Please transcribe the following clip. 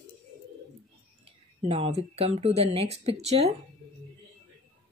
Now we come to the next picture.